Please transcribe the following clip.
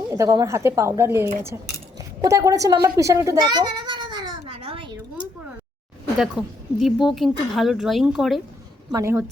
দেখো আমার হাতে পাউডার লেগে গেছে। কোথায় করেছে মামা পিছনে একটু দেখো। দেখো দিব্য কিন্তু ভালো ড্রয়িং করে, মানে হচ্ছে।